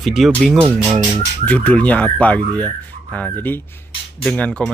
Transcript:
Video bingung mau judulnya apa gitu ya. Nah, jadi dengan komen.